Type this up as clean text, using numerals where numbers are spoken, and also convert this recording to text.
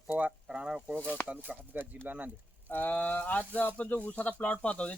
पवार, राहणार कोळगाव, तालुका हदगाव, जिल्हा नांदेड. आज आपण जो ऊसाचा प्लॉट पाहतो.